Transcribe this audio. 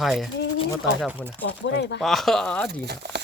ไผ่บ่ตายซ้ำพุ่นน่ะ ออกบ่ได้ปะ ป้าดดีนะ